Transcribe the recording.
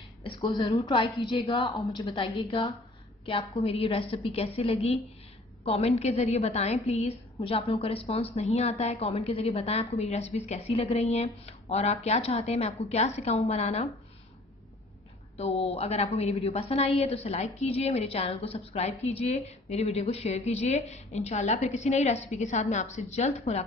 इसको ज़रूर ट्राई कीजिएगा और मुझे बताइएगा कि आपको मेरी ये रेसिपी कैसी लगी। कमेंट के ज़रिए बताएं प्लीज़, मुझे आप लोगों का रिस्पॉन्स नहीं आता है। कमेंट के ज़रिए बताएं आपको मेरी रेसिपीज़ कैसी लग रही हैं और आप क्या चाहते हैं मैं आपको क्या सिखाऊं बनाना। तो अगर आपको मेरी वीडियो पसंद आई है तो उसे लाइक कीजिए, मेरे चैनल को सब्सक्राइब कीजिए, मेरी वीडियो को शेयर कीजिए। इंशाल्लाह फिर किसी नई रेसिपी के साथ मैं आपसे जल्द मुलाकात।